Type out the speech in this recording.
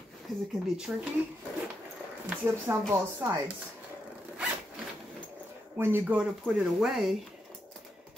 because it can be tricky. It zips on both sides. When you go to put it away,